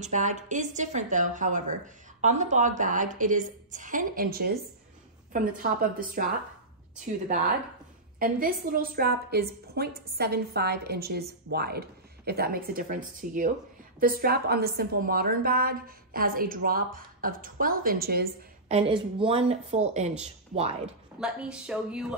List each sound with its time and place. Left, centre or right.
0.0 s a woman's voice: right
8.2 s a woman's voice: right
21.2 s speech: centre